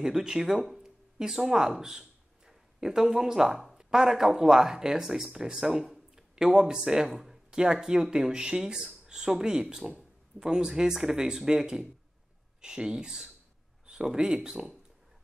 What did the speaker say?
Irredutível e somá-los. Então vamos lá. Para calcular essa expressão, eu observo que aqui eu tenho x sobre y. Vamos reescrever isso bem aqui. X sobre y.